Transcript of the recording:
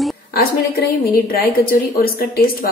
आज मैं लेकर आई मिनी ड्राई कचौरी और इसका टेस्ट।